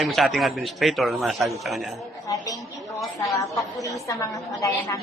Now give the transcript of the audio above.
Mo sa ating administrator, ano masasabi mo sa kanya? Thank you po sa papuri sa mga kagaya namin.